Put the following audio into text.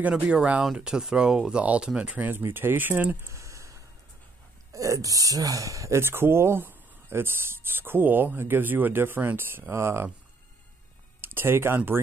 Going to be around to throw the ultimate transmutation. It's cool. It's cool. It gives you a different take on bringing.